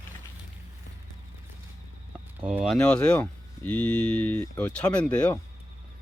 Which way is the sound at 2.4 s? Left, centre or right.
Centre.